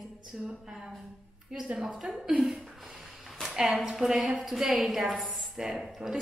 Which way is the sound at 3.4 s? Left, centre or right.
Centre.